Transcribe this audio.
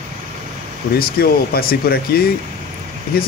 Por isso que eu passei por aqui e